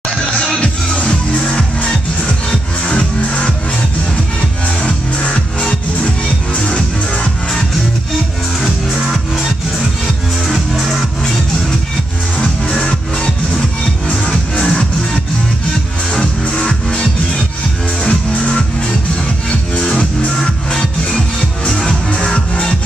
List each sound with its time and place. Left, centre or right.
0.6 s music: left
8.5 s music: centre
10.5 s music: centre
12.6 s music: left
16.5 s music: centre
21.6 s music: left